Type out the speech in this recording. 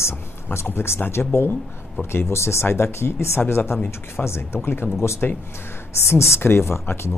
Mas complexidade é bom, porque aí você sai daqui e sabe exatamente o que fazer. Então clica no gostei, se inscreva aqui no